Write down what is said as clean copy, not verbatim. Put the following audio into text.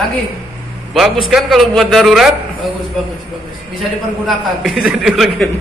Lagi. Bagus kan kalau buat darurat? Bagus, bagus, bagus. Bisa dipergunakan. Bisa dipergunakan.